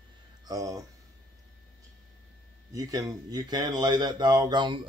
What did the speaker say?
You can lay that dog on.